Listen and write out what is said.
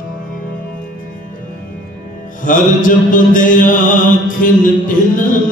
ہر جپدیاں کھن ڈھل۔